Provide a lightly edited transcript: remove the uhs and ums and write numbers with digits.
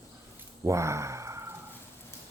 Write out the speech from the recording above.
와.